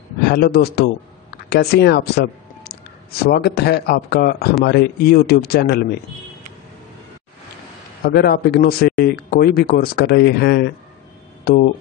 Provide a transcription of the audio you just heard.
Hello दोस्तों, कैसे हैं आप सब। स्वागत है आपका हमारे यूट्यूब चैनल में। अगर आप इग्नू से कोई भी कोर्स कर रहे हैं तो।